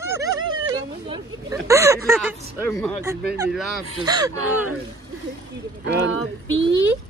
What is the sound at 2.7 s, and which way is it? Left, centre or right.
Speech, centre.